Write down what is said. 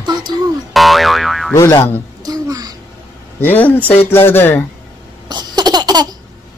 Gulang. Yun, say it louder.